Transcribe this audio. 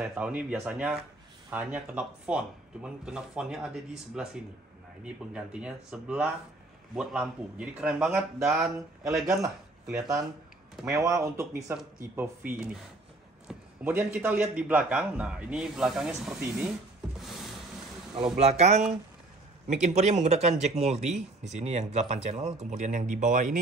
Saya tahu ini biasanya hanya knob phone, cuman knob phone-nya ada di sebelah sini. Nah, ini penggantinya sebelah buat lampu. Jadi keren banget dan elegan lah, kelihatan mewah untuk mixer tipe V ini. Kemudian kita lihat di belakang. Nah, ini belakangnya seperti ini. Kalau belakang mic inputnya menggunakan jack multi di sini yang 8 channel. Kemudian yang di bawah ini